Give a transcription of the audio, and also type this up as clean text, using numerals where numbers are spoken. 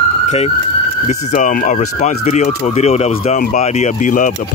Okay, this is a response video to a video that was done by the Beloved.